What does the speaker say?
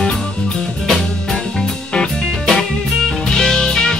(no speech)